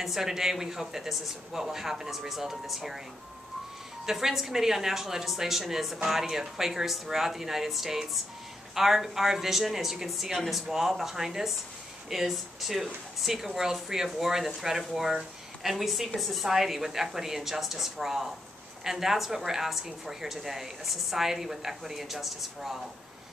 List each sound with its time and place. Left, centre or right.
0.0 s a woman's voice: centre
4.0 s a woman's voice: centre